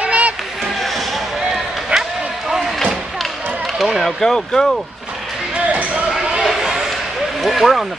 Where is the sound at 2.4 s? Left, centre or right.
Centre.